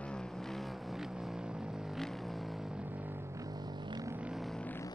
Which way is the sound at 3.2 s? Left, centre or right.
Right.